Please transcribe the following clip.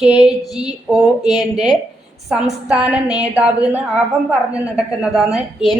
KGOAന്റെ സംസ്ഥാന നേതാവ് എന്ന് അവൻ പറഞ്ഞു നടക്കുന്നതാണ്.